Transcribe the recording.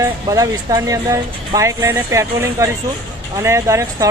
બધા વિસ્તારની અંદર બાઇક લઈને પેટ્રોલિંગ કરીશું અને દરેક સ્થળ.